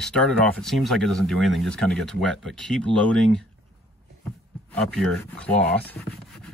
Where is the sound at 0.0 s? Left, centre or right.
Centre.